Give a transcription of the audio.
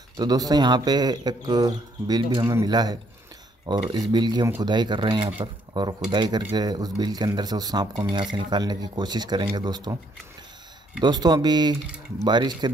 तो दोस्तों यहाँ पे एक बिल भी हमें मिला है और इस बिल की हम खुदाई कर रहे हैं यहाँ पर, और खुदाई करके उस बिल के अंदर से उस सांप को हम यहाँ से निकालने की कोशिश करेंगे दोस्तों। दोस्तों अभी बारिश के